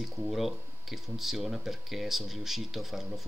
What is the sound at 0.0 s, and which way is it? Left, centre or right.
Speech, centre.